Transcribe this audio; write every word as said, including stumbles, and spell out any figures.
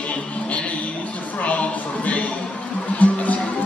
And they used the frog for bait.